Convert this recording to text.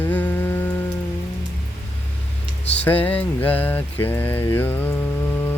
생각해요.